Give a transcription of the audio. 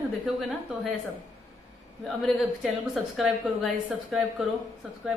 देखोगे ना तो है सब। और मेरे चैनल को सब्सक्राइब करो गाइस, सब्सक्राइब करो, सब्सक्राइब।